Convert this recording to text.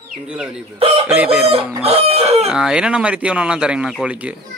குஞ்சுகளை வெளியே போயிடும். வெளியே போயிருமாங்கண்ணா. என்னென்ன மாதிரி தீவனம்லாம் தரீங்கண்ணா கோழிக்கு?